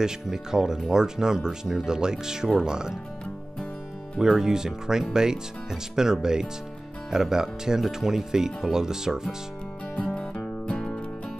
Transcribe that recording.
Fish can be caught in large numbers near the lake's shoreline. We are using crankbaits and spinnerbaits at about 10 to 20 feet below the surface.